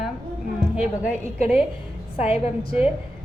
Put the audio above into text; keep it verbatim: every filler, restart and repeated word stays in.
हे बघा, इकडे साहेब आमचे.